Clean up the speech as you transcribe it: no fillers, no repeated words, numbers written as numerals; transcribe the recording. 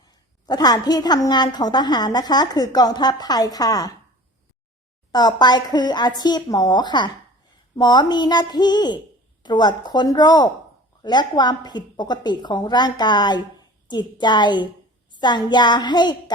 สถานที่ทำงานของทหารนะคะ คือกองทัพไทยค่ะ ต่อไปคืออาชีพหมอค่ะ หมอมีหน้าที่ตรวจค้นโรค และความผิดปกติของร่างกาย จิตใจ สั่งยาให้